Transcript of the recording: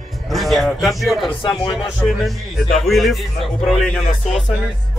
Компьютер самой машины, это вылив, управление насосами.